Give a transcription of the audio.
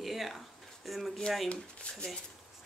Yeah. זה מגיע עם כזה.